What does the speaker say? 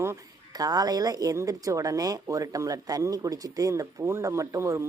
காலையில் எந்திரிச்ச உடனே ஒரு டம்ளர் தண்ணி குடிச்சிட்டு இந்த பூண்டை மட்டும் ஒரு